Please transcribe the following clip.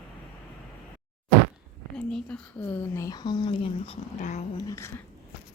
และนี่ก็คือในห้องเรียนของเรานะคะ